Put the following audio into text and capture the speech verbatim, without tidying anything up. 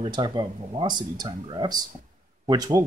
We're going to talk about velocity time graphs, which we'll